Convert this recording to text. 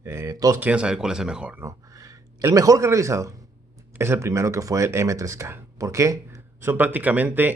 Todos quieren saber cuál es el mejor, ¿no? El mejor que he revisado es el primero, que fue el M3K. ¿Por qué? Son prácticamente